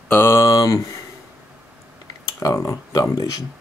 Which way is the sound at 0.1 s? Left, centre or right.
Left.